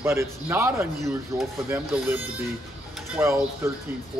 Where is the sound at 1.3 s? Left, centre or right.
Centre.